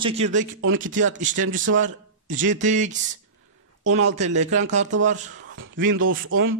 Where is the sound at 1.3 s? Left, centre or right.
Right.